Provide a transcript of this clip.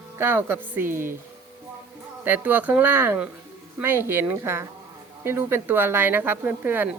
9กับ4แต่ตัวข้างล่างไม่เห็นค่ะ ไม่รู้เป็นตัวอะไรนะคะเพื่อนๆ